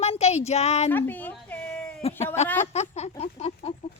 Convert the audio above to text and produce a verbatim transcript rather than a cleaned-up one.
Man kayo dyan. Happy. Okay. Shawarat.